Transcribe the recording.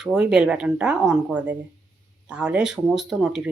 Bell বাটনটা on করে দেবে, তাহলে সমস্ত নোটিফিকেশান।